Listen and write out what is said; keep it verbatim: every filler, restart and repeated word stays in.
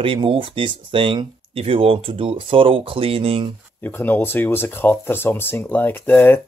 Remove this thing. If you want to do thorough cleaning, you can also use a cutter, something like that.